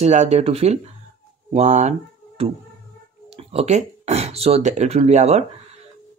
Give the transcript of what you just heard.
Are there to fill? 1, 2. Okay, so it will be our.